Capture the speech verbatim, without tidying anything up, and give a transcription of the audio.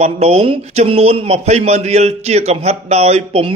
ដូងចំនួនម្ភៃម៉ឺនរៀលជាកំហិតដោយពុំ។